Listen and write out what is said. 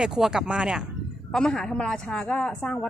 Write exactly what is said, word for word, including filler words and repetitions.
ครัวกลับมาเนี่ย พระมหาธรรมราชาก็สร้างวัด